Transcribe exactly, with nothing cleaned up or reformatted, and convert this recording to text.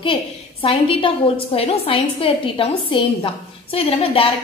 Okay, sine theta whole ஸ்கொயரும் sine square தீட்டாவும் same தான். So இது நம்ம டைரக்ட்.